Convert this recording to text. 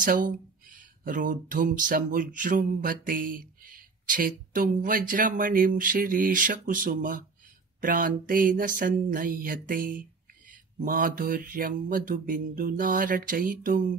रोद्धुं समुज्जृम्भते छेत्तुं वज्रमणिं शिरीषकुसुम प्रान्तेन सन्नह्यते। माधुर्यं मधुबिन्दुना रचयितुं।